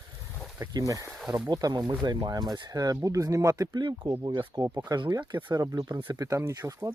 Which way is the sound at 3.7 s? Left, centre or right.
Right.